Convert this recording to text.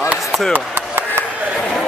Just two.